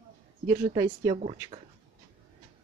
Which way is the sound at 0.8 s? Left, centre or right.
Centre.